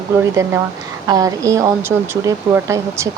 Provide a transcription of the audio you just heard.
ঈদের নেওয়া। আর এই অঞ্চল জুড়ে পুরোটাই হচ্ছে।